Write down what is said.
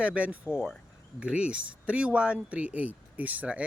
74, Greece 3138, Israel.